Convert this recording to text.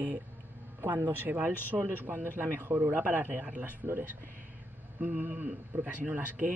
Cuando se va el sol es cuando es la mejor hora para regar las flores, porque así no las queman.